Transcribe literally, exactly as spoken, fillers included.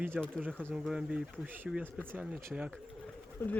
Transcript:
Widział tu, że chodzą gołębie i puścił je specjalnie, czy jak? No dwie.